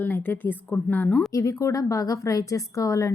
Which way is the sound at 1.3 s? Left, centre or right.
Left.